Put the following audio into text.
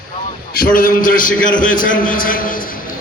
ষড়যন্ত্রের শিকার হয়েছেন।